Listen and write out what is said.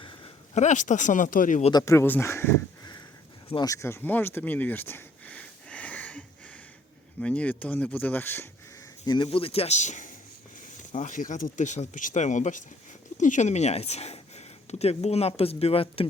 Решта санаторію вода привозна. Знову ж кажу, можете мені не вірити. Мені від того не буде легше і не буде тяжче. Ах, яка тут тиша. Почитаємо, от бачите, тут нічого не міняється. Тут як був напис бювет.